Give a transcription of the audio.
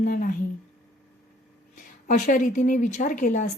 नाही. अशा रीतीने विचार केला.